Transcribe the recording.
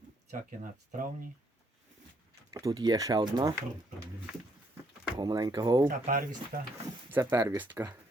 Ця кінець травні. Тут є ще одна. О, маленька гоу. Ця первістка. Це первістка.